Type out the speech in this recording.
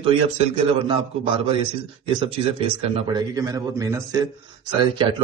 तो ये आप सेल करें, वरना आपको बार बार ये सब चीजें फेस करना पड़ेगा, क्योंकि मैंने बहुत मेहनत से सारे कैटलॉग।